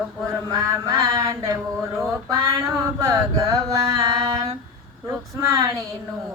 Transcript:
પુરમાં માંડવો રોપાણો ભગવાન, રૂક્ષ્મણીનું.